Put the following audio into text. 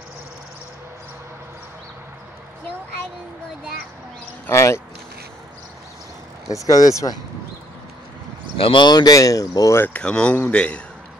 No, I can go that way. All right. Let's go this way. Come on down, boy. Come on down.